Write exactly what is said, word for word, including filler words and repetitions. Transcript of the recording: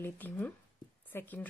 लेती हूँ सेकंड।